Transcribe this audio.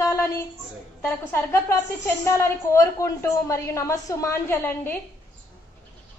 తనకు స్వర్గప్రాప్తి చెందాలని కోరుకుంటూ మరియు నమస్సుమాంజలండి.